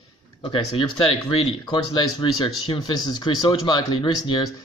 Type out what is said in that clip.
Okay, so you're pathetic, really. According to the latest research, human fitness has increased so dramatically in recent years.